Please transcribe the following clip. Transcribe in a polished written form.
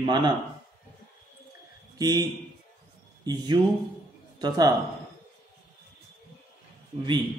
माना कि u तथा v।